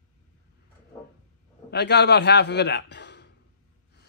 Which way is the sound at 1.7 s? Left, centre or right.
Left.